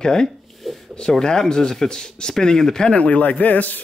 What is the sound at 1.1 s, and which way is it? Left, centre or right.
Speech, centre.